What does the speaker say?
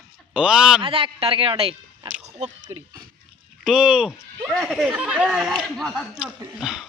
One. দেখ target অডে খুব করি। টু।